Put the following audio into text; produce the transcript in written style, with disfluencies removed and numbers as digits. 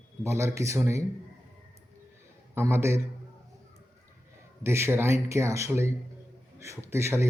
বলার কিছু নেই। আমাদের দেশের আইনকে আসলেই শক্তিশালী।